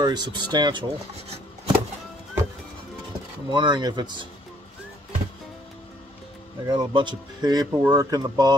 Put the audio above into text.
Very substantial. I'm wondering if it's, I got a bunch of paperwork in the box.